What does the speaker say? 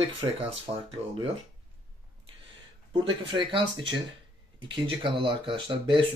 Buradaki frekans farklı oluyor. Buradaki frekans için ikinci kanalı arkadaşlar B.